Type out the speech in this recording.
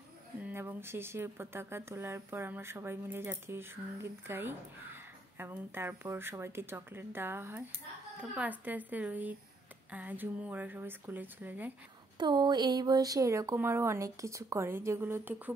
এবং শেষে পতাকা তোলার পর আমরা সবাই মিলে জাতীয় সঙ্গীত গাই এবং তারপর সবাইকে চকলেট দেওয়া হয়। তারপর আস্তে আস্তে রোহিত, ঝুমু ওরা সবাই স্কুলে চলে যায়। তো এই বয়সে এরকম আরও অনেক কিছু করে যেগুলোতে খুব।